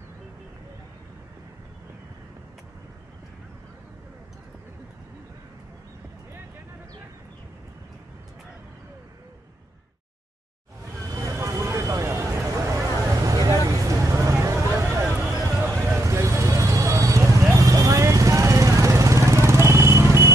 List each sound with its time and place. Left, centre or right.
11.1 s vehicle: right
12.8 s vehicle: right